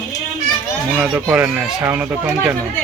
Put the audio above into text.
মনে হয় তো করেন না, সাউন্ড তো কম কেন?